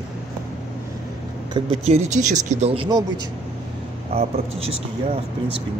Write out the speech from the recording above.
Как бы теоретически должно быть, а практически я, в принципе,